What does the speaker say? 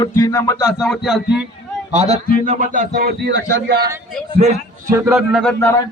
3 number तासावरती आलती. आता 3 number तासावरती लक्षात घ्या, श्री क्षेत्र नगद नारायण.